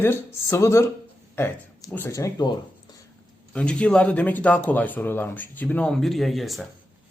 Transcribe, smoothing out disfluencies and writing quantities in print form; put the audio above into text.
Sıvıdır. Evet, bu seçenek doğru. Önceki yıllarda demek ki daha kolay soruyorlarmış. 2011 YGS.